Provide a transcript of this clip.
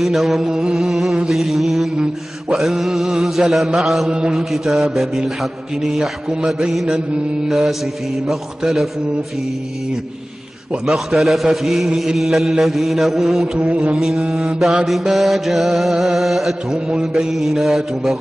ومنذرين وأنزل معهم الكتاب بالحق ليحكم بين الناس فيما اختلفوا فيه وما اختلف فيه إلا الذين أوتوه من بعد ما جاءتهم البينات.